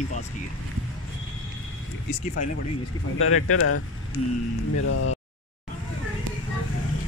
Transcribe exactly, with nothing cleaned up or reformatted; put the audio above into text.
पास की है। इसकी फाइलें पड़ी हुई हैं, इसकी फाइलें। डायरेक्टर है मेरा।